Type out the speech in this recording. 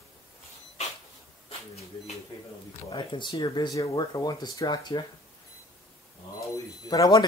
I can see you're busy at work. I won't distract you. Always busy. But I wanted